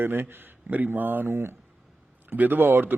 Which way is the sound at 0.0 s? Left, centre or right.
Right.